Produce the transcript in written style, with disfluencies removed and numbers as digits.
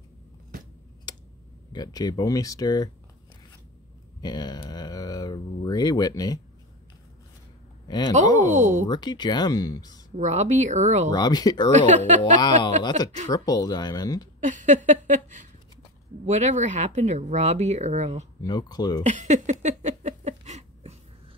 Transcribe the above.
Got Jay Bouwmeester, Ray Whitney, and oh, Rookie Gems. Robbie Earle. Robbie Earle. Wow, that's a triple diamond. Whatever happened to Robbie Earle? No clue.